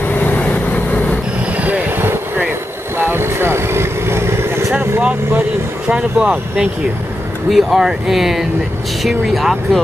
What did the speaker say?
Great, great, loud truck. I'm trying to vlog, buddy. I'm trying to vlog. Thank you. We are in Chiriaco,